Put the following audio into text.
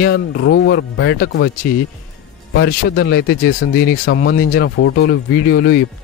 Rover బయటకు వచ్చి పరిశోధనలు అయితే చేస్తుంది. దీనికి సంబంధించిన ఫోటోలు, వీడియోలు.